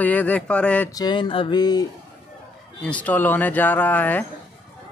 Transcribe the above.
तो ये देख पा रहे हैं चेन अभी इंस्टॉल होने जा रहा है।